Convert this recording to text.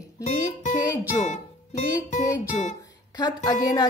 लिखे जो, लिखे जो। खत अगेन आ।